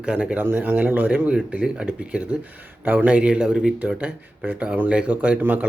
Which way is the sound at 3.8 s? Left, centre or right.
Right.